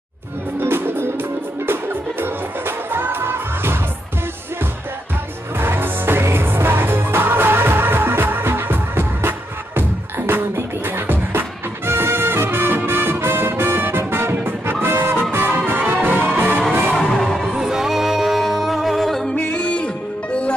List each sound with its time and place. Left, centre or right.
0.6 s music: right
5.6 s music: right
14.3 s music: right
17.1 s music: centre
17.6 s music: centre
19.3 s music: left